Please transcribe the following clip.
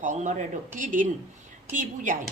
ของมรดกที่ดินที่ผู้ใหญ่